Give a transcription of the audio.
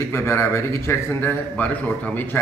Ve beraberlik içerisinde, barış ortamı içerisinde.